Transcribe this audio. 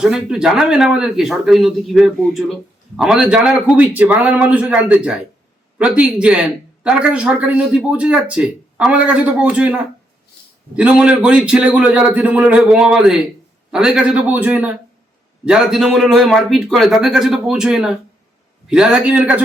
একটু জানাবেন আমাদেরকে সরকারি নথি কিভাবে পৌঁছলো? আমাদের জানার খুব ইচ্ছে, বাংলার মানুষও জানতে চায়। প্রতীক জৈন, তার কাছে সরকারি নথি পৌঁছে যাচ্ছে, আমাদের কাছে তো পৌঁছয় না। তৃণমূলের গরিব ছেলেগুলো যারা তৃণমূলের হয়ে বোমা বাঁধে তাদের কাছে তো পৌঁছয় না। যারা তৃণমূলের হয়ে মারপিট করে তাদের কাছে তো পৌঁছয় না। ফিরহাদ হাকিমের কাছে।